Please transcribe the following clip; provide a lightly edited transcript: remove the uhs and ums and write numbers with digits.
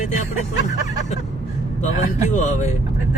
તે આપણે પણ પવન કેવો આવે? આપણે.